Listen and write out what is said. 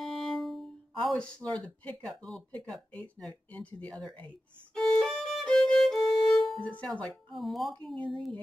I always slur the pickup, the little pickup eighth note into the other eighths. Because it sounds like I'm walking in the